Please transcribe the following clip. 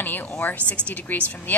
or 60 degrees from the